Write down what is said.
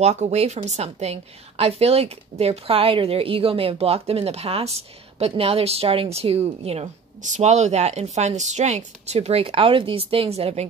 Walk away from something. I feel like their pride or their ego may have blocked them in the past, but now they're starting to, you know, swallow that and find the strength to break out of these things that have been